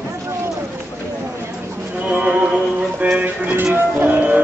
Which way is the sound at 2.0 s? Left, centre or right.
Centre.